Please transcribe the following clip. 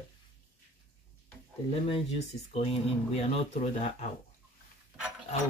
The lemon juice is going in. We are not throw that out. I